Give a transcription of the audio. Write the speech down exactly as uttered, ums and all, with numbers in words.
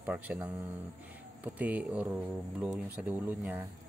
Spark siya ng puti or blue yung sa dulo niya.